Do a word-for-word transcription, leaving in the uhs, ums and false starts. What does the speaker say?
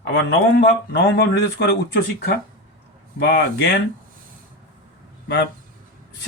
আবার নবম ভাব নবম ভাব নির্দেশ করে উচ্চশিক্ষা বা জ্ঞান বা।